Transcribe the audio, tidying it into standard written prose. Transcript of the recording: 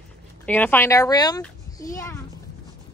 You're gonna find our room? Yeah.